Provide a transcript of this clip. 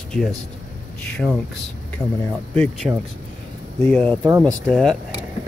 Just chunks coming out, big chunks. The thermostat.